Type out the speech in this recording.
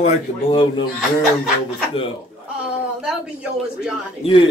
Like to blow no germs over stuff. Oh, that'll be yours, Johnny. Yeah.